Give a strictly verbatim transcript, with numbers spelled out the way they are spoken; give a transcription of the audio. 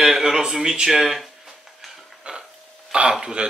Rozumicie? A, tutaj.